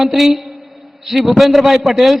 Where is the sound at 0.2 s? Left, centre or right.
Centre.